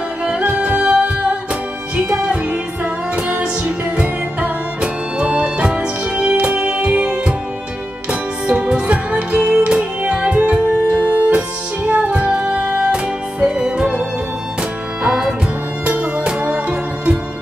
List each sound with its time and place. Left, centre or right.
0.2 s music: right
2.1 s music: right
15.0 s music: centre